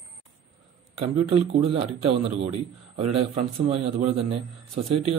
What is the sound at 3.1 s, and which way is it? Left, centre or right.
A man's voice, right.